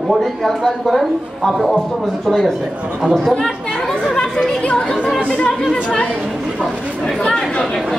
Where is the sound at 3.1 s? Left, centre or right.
Centre.